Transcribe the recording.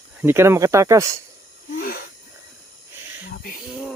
Hindi ka na makatakas. Grabe.